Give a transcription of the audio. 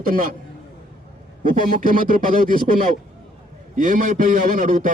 ఉప ముఖ్యమంత్రి పదవి తీసుకున్నావు, ఏమైపోయావని అడుగుతా.